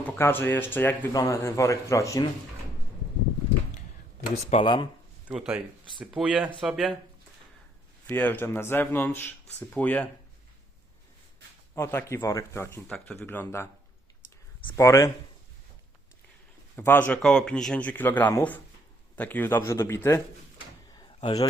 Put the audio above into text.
Pokażę jeszcze, jak wygląda ten worek trocin, który spalam. Tutaj wsypuję sobie, wyjeżdżam na zewnątrz, wsypuję. O taki worek trocin, tak to wygląda. Spory. Waży około 50 kg. Taki już dobrze dobity. Ale jeżeli